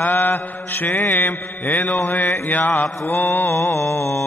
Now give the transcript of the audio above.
שם אלוהי יעקב.